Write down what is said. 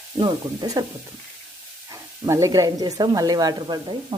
నూరుకుంటే సరిపోతుంది. మళ్ళీ గ్రైండ్ చేస్తాం, మళ్ళీ వాటర్ పడ్డాయి.